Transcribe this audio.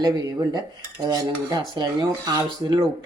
വേവുണ്ട്. അത് കാരണം കൂടി അസലഞ്ഞ ആവശ്യത്തിനുള്ള ഉപ്പ്.